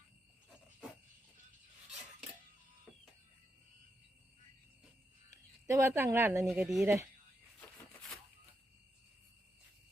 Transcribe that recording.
แต่ว่าตั้งร้านอันนี้ก็ดีเลย